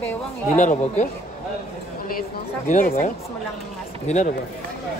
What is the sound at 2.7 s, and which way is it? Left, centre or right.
Speech, left.